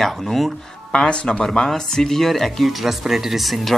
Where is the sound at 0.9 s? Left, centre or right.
Left.